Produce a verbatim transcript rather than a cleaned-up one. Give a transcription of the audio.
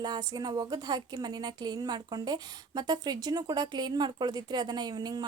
ಹಾಸಿಗೆನ ಒಗೆದು ಹಾಕಿ ಮನಿನ ಕ್ಲೀನ್ ಮಾಡಿಕೊಂಡೆ. ಮತ್ತು ಫ್ರಿಜ್ನು ಕೂಡ ಕ್ಲೀನ್ ಮಾಡ್ಕೊಳ್ಳೋದಿತ್ತು, ಅದನ್ನು ಈವ್ನಿಂಗ್.